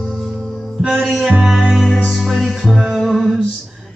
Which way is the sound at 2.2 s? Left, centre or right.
Centre.